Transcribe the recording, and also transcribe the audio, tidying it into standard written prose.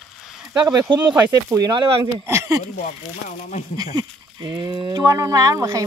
แล้วก็ไปคุ้มหมู่ข่อยใส่ปุ๋ยเนาะ เลยว่าจั่งซี้ เพิ่นบอกกูมาเอาหน่อไม้ จวนมันมา มันบ่ใคร่